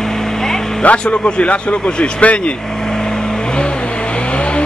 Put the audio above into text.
Eh? Lascialo così, lascialo così, spegni.